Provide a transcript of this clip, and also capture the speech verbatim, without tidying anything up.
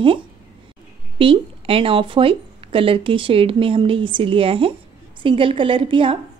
हैं। Pink and off white colour के shade में हमने इसे लिया है। सिंगल कलर भी आप।